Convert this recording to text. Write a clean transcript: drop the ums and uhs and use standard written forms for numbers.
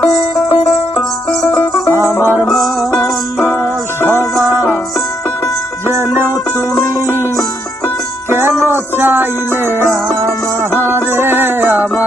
আমার মন্দ স্বভাব জেনেও তুমি কেন চাইলে আমারে? আমার।